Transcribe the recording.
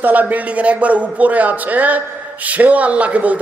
তলা বিল্ডিং এর একবার উপরে আছে, সেও আল্লাহকে বলতে।